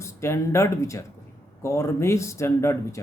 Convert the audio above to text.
Standard বিচার করি, কর্মের স্ট্যান্ডার্ড বিচার।